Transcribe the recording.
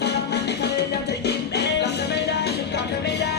รมานที่พยายามจะยิ้มเองรักเธอไม่ได้ฉันกอดเธอไม่ได้